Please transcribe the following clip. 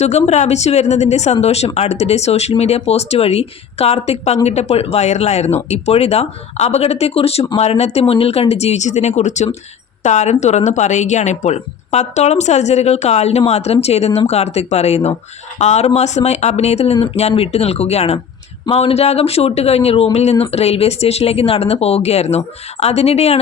സുഖം പ്രാപിച്ചു വരുന്നതിന്റെ സന്തോഷം അടുത്തിടെ social media post വഴി കാർത്തിക് പങ്കിട്ടപ്പോൾ വൈറലായിരുന്നു. ഇപ്പോഴിതാ അപകടത്തെക്കുറിച്ചും മരണത്തെ മുന്നിൽ കണ്ട് ജീവിച്ചതിനെക്കുറിച്ചും താരം തുറന്നു പറയുകയാണിപ്പോൾ. 10ഓളം സർജറികൾ കാലിന് മാത്രം ചെയ്തെന്നും കാർത്തിക് പറയുന്നു. 6 മാസമായി അഭിനയത്തിൽ നിന്നും ഞാൻ വിട്ടുനിൽക്കുകയാണ്. മൗനരാഗം ഷൂട്ട് കഴിഞ്ഞ് റൂമിൽ നിന്നും റെയിൽവേ സ്റ്റേഷനിലേക്ക് നടന്നു പോവുകയായിരുന്നു. അതിനിടെയാണ്.